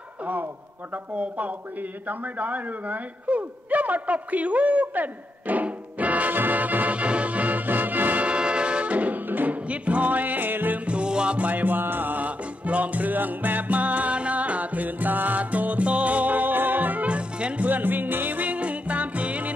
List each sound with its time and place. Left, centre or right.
0.2 s a man's voice: right
0.9 s a sound: right
10.9 s music: centre
11.4 s music: right
17.6 s music: right